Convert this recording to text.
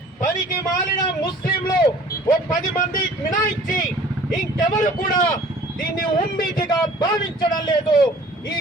పనికి మాలిన ముస్లింలు ఓ 10 మంది మినాయించి ఇంకెవరు కూడా దీన్ని ఉమ్మీదిగా భావించడం లేదు. ఈ